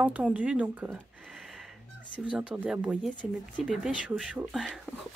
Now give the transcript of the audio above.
Entendu, donc si vous entendez aboyer, c'est mes petits bébés chouchous.